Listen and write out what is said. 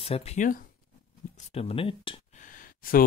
Here, just a minute. So